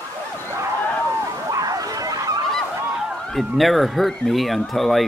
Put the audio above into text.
It never hurt me until I